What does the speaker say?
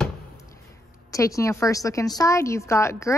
Taking a first look inside, you've got gray.